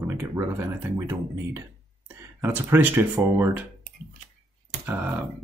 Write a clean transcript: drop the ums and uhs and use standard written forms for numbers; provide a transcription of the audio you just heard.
We're going to get rid of anything we don't need. And it's a pretty straightforward